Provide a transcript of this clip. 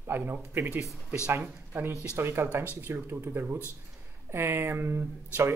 I don't know, primitive design than in historical times, if you look to the roots. Sorry.